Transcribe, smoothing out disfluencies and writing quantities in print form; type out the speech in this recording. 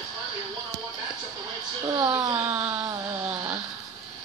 Ah.